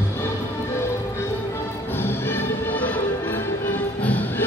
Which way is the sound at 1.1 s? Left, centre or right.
Left.